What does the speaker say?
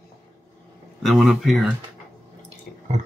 That one up here.